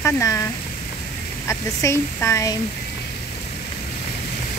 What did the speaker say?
Ka na. At the same time,